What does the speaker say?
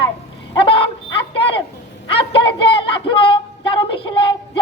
এবং আজকের যে লাঠি ও ঝাড়ু মিছিলে যে।